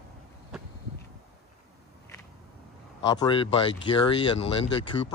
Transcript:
Operated by Gary and Linda Cooper.